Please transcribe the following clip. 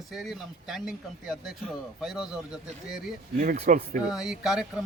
ಸೇರಿ ನಮ್ಮ standing committee ಅಧ್ಯಕ್ಷರು ಫೈರೋಜ್ ಅವ್ರ ಜೊತೆ ಸೇರಿ ನಿಮಗೆ ಸೋಲಿಸ್ತೀವಿ. ಈ ಕಾರ್ಯಕ್ರಮ.